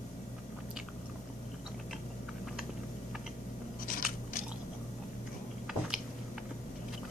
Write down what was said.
(no speech)